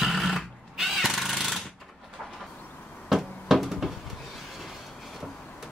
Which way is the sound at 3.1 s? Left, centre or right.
Centre.